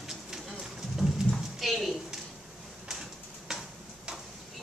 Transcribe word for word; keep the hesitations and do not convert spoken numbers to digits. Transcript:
Amy.